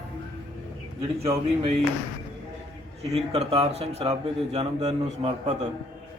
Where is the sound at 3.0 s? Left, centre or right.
Right.